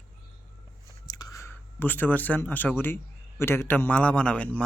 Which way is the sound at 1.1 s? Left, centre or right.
Left.